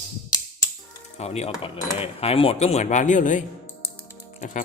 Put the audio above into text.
เอานี่ออกก่อนเลย High Mode ก็เหมือนบาเรียวเลย นะครับ